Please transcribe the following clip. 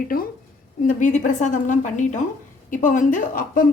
இந்த மீதி பிரசாதம்லாம் பண்ணிட்டோம். இப்போ வந்து அப்பம்.